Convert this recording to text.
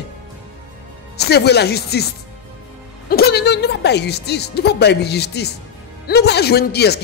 Se vre lajistis. M konnen nou pa bay jistis, nou pa bay jistis. Nou pral jwenn kiyès ki.